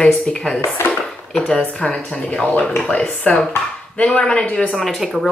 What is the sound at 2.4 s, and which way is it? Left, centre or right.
Speech, left.